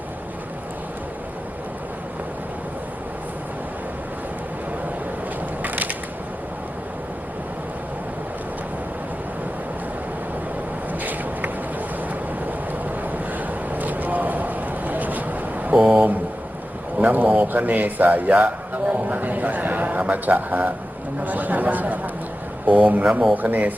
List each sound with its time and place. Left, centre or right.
5.6 s crushing: right
12.5 s vehicle: right
17.0 s a sound: right
22.6 s speech: right